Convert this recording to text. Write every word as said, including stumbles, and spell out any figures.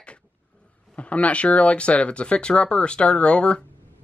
I'm not sure, like I said, if it's a fixer-upper or starter over.